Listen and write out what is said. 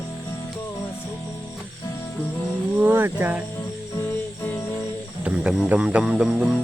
หัวใจ ตำตำตำตำตำตำ